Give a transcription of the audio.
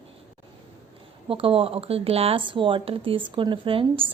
ఒక glass water తీసుకోండి friends.